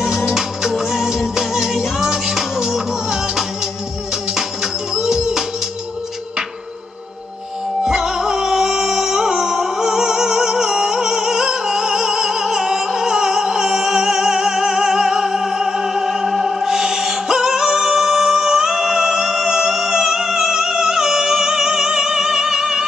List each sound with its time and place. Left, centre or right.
0.0 s music: centre
7.8 s music: centre